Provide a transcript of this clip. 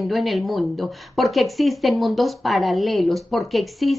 En el mundo, porque existen mundos paralelos, porque existen